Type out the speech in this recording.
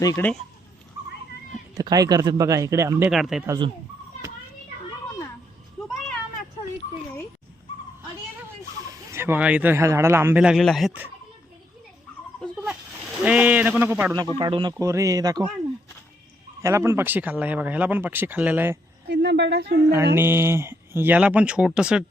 इकडे इथं काय करतात बघा, इकडे आंबे काढतायत अजून. देखो ना, सुबह ही आम अच्छा दिख के गई और ये देखो इसको। हे बघा, इथं ह्या झाडाला आंबे लागलेले आहेत. उसको मैं ए, नको नको, पाडू नको, पाडू नको रे. दाखव. याला पण पक्षी खाल्ला आहे. बघा, ह्याला पण पक्षी खाल्लेला आहे. कितना बड़ा सुंदर है। आणि याला पण छोटंसं.